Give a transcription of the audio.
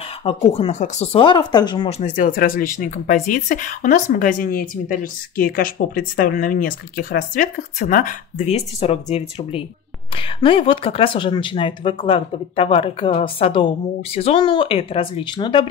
кухонных аксессуаров. Также можно сделать различные композиции. У нас в магазине эти металлические кашпо представлены в нескольких расцветках. Цена 249 рублей. Ну и вот как раз уже начинают выкладывать товары к садовому сезону. Это различные удобрения.